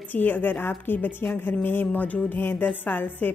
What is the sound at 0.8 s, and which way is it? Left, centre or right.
A woman's voice, left.